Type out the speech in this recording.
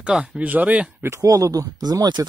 Така від жари, від холоду. Зимою цей.